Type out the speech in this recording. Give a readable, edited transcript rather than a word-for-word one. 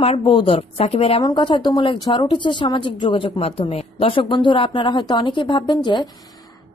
আমার বউ দরকার। সাকিবের এমন কথায় তুমুল এক ঝড় উঠেছে সামাজিক যোগাযোগ মাধ্যমে। দর্শক বন্ধুরা, আপনারা হয়তো অনেকেই ভাববেন যে